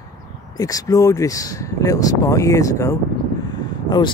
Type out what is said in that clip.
Explored this little spot years ago. I was